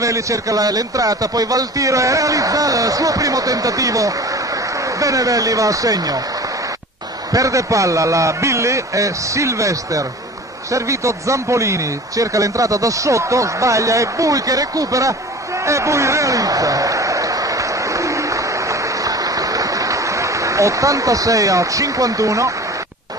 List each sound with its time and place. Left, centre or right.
0.0 s speech: right
7.3 s a man's voice: right
15.6 s a sound: right